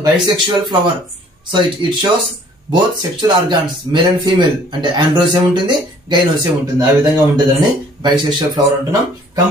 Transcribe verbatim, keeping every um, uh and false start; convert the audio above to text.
Bisexual flower. So it it shows both sexual organs, male and female. అంటే androecium ఉంటుంది, gynoecium ఉంటుంది. ఆ విధంగా ఉంటుందని బైసెక్షువల్ ఫ్లవర్ అంటున్నాం.